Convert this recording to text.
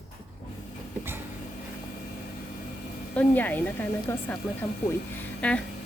ต้นใหญ่นะคะนั้นก็สับมาทำปุ๋ยอ่ะ